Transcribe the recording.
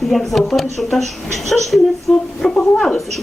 Як заохотити, щоб те шкільництво пропагувалося, щоб